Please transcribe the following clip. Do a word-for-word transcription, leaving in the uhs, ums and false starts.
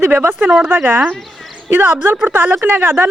ವ್ಯವಸ್ಥೆ ನೋಡಿದಾಗ ಇದು ಅಫ್ಜಲ್ಪುರ ತಾಲೂಕಿನಾಗ ಅದ.